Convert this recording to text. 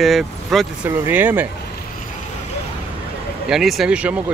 Je proticalo vrijeme, ja nisam više mogao.